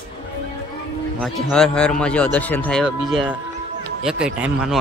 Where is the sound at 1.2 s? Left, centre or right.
Centre.